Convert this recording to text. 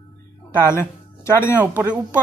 ढल, चढ़ जा ऊपर, ऊपर।